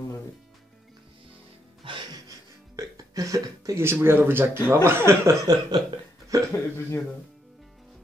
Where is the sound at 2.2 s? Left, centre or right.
Right.